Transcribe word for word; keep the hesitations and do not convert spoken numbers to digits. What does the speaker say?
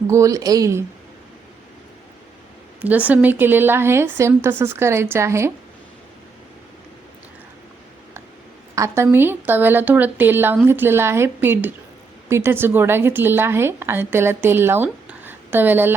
गोल येईल. जसं मी केलेलं आहे सेम तसंच करायचं आहे. आता मी तव्याला थोडं तेल लावून घेतलेलं आहे, पीठ पिठाचा गोळा घेतलेला आहे आणि त्याला तेल लावून तव्याला.